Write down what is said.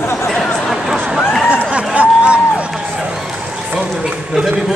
Oh, the heavy.